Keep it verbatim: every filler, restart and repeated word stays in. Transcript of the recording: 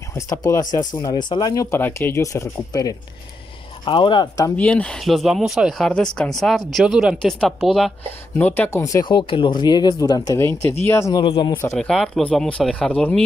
Esta poda se hace una vez al año para que ellos se recuperen. Ahora también los vamos a dejar descansar. Yo durante esta poda no te aconsejo que los riegues durante veinte días, no los vamos a regar, los vamos a dejar dormir.